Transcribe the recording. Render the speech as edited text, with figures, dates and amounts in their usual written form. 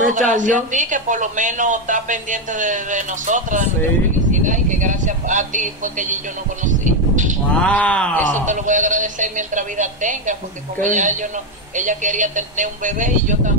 Gracias a ti, que por lo menos está pendiente de nosotros, de nuestra felicidad, y que gracias a ti fue que ella y yo no conocí. Wow. Eso te lo voy a agradecer mientras vida tenga, porque como ya yo no, ella quería tener un bebé y yo también.